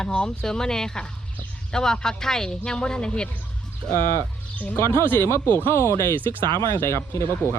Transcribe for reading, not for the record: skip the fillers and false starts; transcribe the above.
หอมเสริมมาแน่ค่ะ แต่ว่าผักไทยยังบ่ทันได้เฮ็ด ก่อนเฮาสิได้มาปลูกเฮาได้ศึกษามาจังไสครับที่ได้มาปลูกครับ?